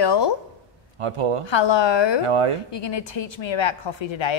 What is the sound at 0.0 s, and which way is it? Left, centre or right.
Speech, left.